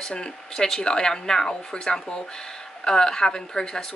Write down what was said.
Potentially that I am now, for example, having processed